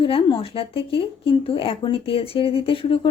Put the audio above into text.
মশলার থেকে কিন্তু এখনই তেল ছেড়ে দিতে শুরু।